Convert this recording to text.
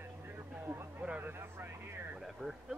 Whatever. Whatever.